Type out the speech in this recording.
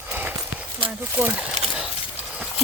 มาทุกคน